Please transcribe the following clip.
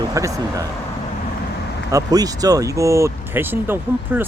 하겠습니다. 아, 보이시죠? 이곳 개신동 홈플러스.